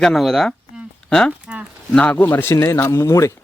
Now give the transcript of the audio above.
అన్నావు కదా, ఆ? నాకు మరి చిన్నవి నా మూడే.